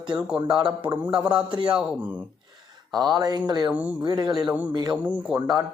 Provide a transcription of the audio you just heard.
கொண்டாடப்படும் நவராத்திரியாகும். ஆலயங்களிலும் வீடுகளிலும் மிகவும் கொண்டாட்ட.